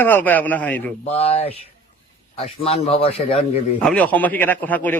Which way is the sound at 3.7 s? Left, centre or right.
Centre.